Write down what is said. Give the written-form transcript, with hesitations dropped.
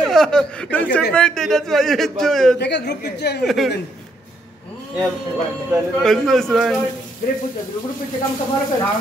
That's your birthday, that's why you enjoy it. Take a group picture and we go then. Yeah. That's right. Group picture, come, come, come.